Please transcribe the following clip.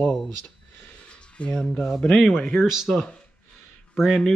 Closed. And but anyway, here's the brand new